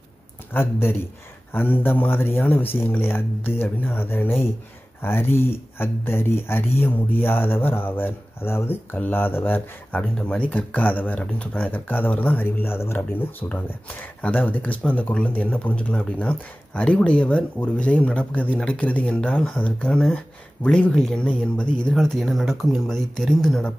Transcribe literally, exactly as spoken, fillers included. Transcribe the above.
அக்தரி அந்த மாதிரியான விஷயங்களை, அக்து அப்படின்னா அதனை, அரி அக்தரி அறிய முடியாதவர் ஆவர், அதாவது கல்லாதவர் அப்படின்ற மாதிரி கற்காதவர் அப்படின்னு சொல்கிறாங்க. கற்காதவர் தான் அறிவில்லாதவர் அப்படின்னு சொல்கிறாங்க. அதாவது கிறிஸ்ப அந்த குரல்லேருந்து என்ன புரிஞ்சுக்கலாம் அப்படின்னா, அறிவுடையவர் ஒரு விஷயம் நடக்கிறது நடக்கிறது என்றால் அதற்கான விளைவுகள் என்ன என்பதை, எதிர்காலத்தில் என்ன நடக்கும் என்பதை தெரிந்து நடப்ப.